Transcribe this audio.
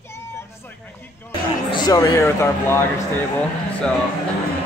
Just over here with our vloggers table, so.